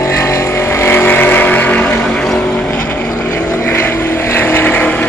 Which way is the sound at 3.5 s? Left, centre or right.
Left.